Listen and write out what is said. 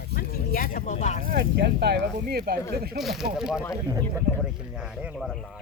มันสิเหลียสมบาท เขียนไปว่าบ่มีไป แต่ก่อนมันก็บ่ได้กินยาเด้มันบ่ล่ะ